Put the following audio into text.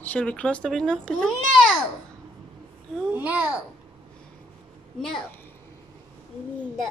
Shall we close the window, Peter? No. No. No. No.